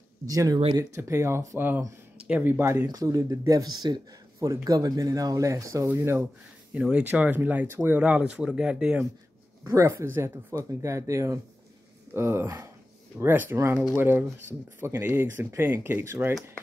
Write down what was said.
Generated to pay off everybody, including the deficit for the government and all that. So, you know, they charged me like $12 for the goddamn breakfast at the fucking goddamn restaurant or whatever. Some fucking eggs and pancakes, right?